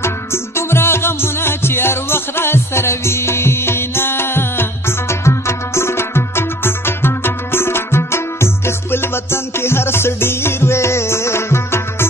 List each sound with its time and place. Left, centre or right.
0.0 s music: left